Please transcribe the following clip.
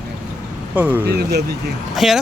เออ นี่เดิมๆจริง เฮีย